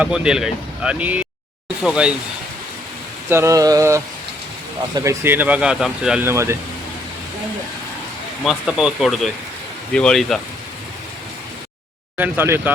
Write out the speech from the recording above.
टाकून देईल गाईज. आणि सो गाईज, तर असं काही सीन बघा आता आमच्या जालन्यामध्ये मस्त पाऊस पडतोय दिवाळीचा. चालू आहे का?